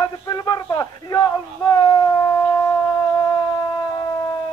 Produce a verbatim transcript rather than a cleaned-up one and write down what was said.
في المرمى، يا الله.